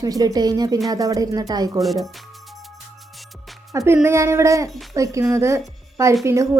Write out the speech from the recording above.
മെഷീനിൽ ഇട്ട് കഴിഞ്ഞാൽ പിന്നെ അതവിടെ ഇരുന്നിട്ട് ആയിക്കോളുമല്ലോ. അപ്പോൾ ഇന്ന് ഞാനിവിടെ വയ്ക്കുന്നത് പരിപ്പിന്റെ കൂടെ.